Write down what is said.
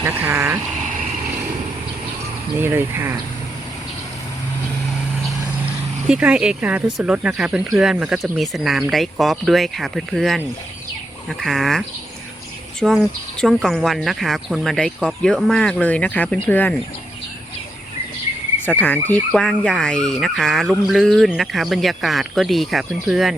นะคะ นี่เลยค่ะ ที่ค่ายเอกาทศรถนะคะ เพื่อนๆมันก็จะมีสนามไดกอล์ฟด้วยค่ะเพื่อนๆนะคะ ช่วงกลางวันนะคะ คนมาไดกอล์ฟเยอะมากเลยนะคะเพื่อนๆ สถานที่กว้างใหญ่นะคะร่มรื่นนะคะ บรรยากาศก็ดีค่ะเพื่อนๆ